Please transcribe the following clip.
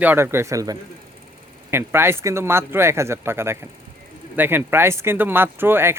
Order করে ফেলবেন। দেখেন প্রাইস কিন্তু মাত্র 1000 টাকা। দেখেন দেখেন প্রাইস কিন্তু মাত্র এক।